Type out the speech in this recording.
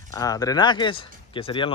drenajes, que serían